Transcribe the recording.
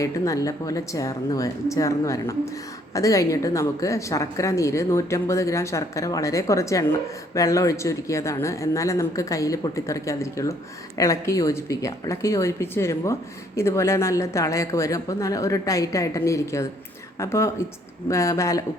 നല്ലപോലെ ചേർന്ന് വരണം. അത് കഴിഞ്ഞിട്ട് നമുക്ക് ശർക്കര നീര് 150 ഗ്രാം ശർക്കര വളരെ കുറച്ച് വെള്ളം ഒഴിച്ചൊരുക്കിയതാണ്. എന്നാലേ നമുക്ക് കയ്യിൽ പൊട്ടിത്തെറിക്കാതിരിക്കുള്ളൂ. ഇളക്കി യോജിപ്പിക്കുക. ഇളക്കി യോജിപ്പിച്ച് വരുമ്പോൾ ഇതുപോലെ നല്ല തളയൊക്കെ വരും. അപ്പോൾ നല്ല ഒരു ടൈറ്റായിട്ട് തന്നെ ഇരിക്കും അത്. അപ്പോൾ.